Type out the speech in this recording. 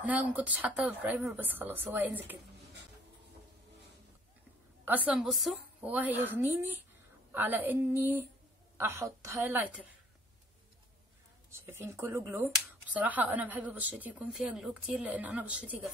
أنا ما كنتش حاطه primer، بس خلاص هو هينزل كده أصلا. بصوا، هو هيغنيني على اني أحط highlighter. شايفين كله glow. بصراحة أنا بحب بشرتي يكون فيها glow كتير لأن أنا بشرتي جافة.